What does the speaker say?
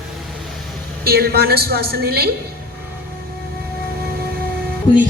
இயல்பான சுவாச நிலை. We.